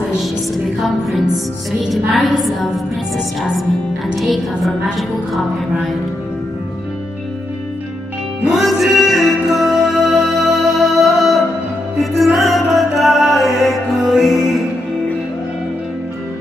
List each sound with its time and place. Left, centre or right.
0.7 s music: centre
4.2 s music: centre
8.5 s music: centre